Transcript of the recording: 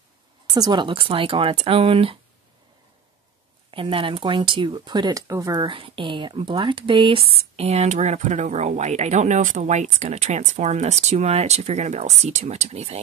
This is what it looks like on its own. And then I'm going to put it over a black base, and we're going to put it over a white. I don't know if the white's going to transform this too much, if you're going to be able to see too much of anything.